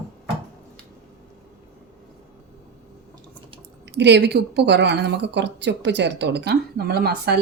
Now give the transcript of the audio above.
ഗ്രേവിക്ക് ഉപ്പ് കുറവാണ്, നമുക്ക് കുറച്ച് ഉപ്പ് ചേർത്ത് കൊടുക്കാം. നമ്മൾ മസാല